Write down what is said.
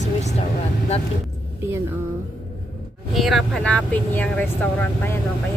Restaurant. Not in Ayan, oh. Hirap hanapin yung restaurant na yan, oh. Kaya